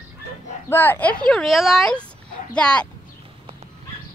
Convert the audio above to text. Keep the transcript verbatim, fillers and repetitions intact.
But if you realize that.